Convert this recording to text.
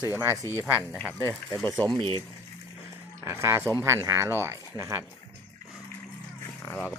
ซื้อมา4,000นะครับเด้อไปผสมอีก ค่าสมพัน500นะครับ500ก็